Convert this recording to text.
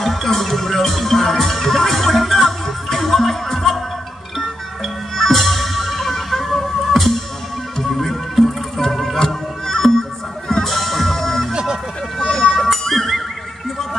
เจ้ารุ่งเรืองไป อย่าให้กูเห็นหน้ามึงไอ้หัวไปซบ ชีวิตคนจนครับ กษัตริย์ก็ต้องมี นึกว่า